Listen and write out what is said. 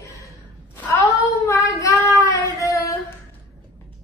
Oh my God.